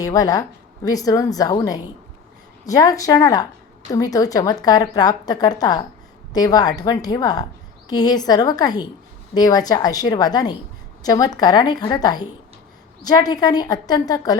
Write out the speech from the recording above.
देवाला विसरून जाऊ नये. ज्या क्षणाला तुम्ही तो चमत्कार प्राप्त करता तेव्हा आठवण ठेवा की हे सर्व काही देवाच्या आशीर्वादाने, चमत्काराने घडत आहे. ज्या ठिकाणी अत्यंत.